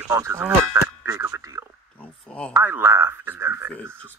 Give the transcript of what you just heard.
Autism isn't that big of a deal. Don't fall. I laugh in their face. Just.